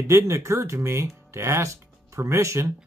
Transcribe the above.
It didn't occur to me to ask permission.